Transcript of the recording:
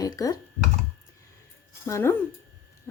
Maker మనం.